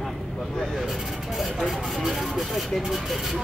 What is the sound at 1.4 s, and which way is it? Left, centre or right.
Speech, centre.